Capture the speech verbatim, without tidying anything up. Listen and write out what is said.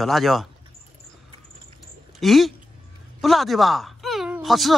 小辣椒。咦，不辣对吧？嗯。好吃。